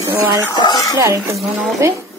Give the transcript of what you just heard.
তো আর একটু ফুটলে আর একটু ঘন হবে।